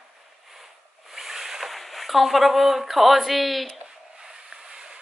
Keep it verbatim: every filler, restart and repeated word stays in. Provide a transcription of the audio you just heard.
Comfortable, cozy.